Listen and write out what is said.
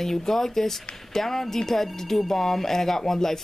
You would go like this, down on D-pad to do a bomb, and I got one life.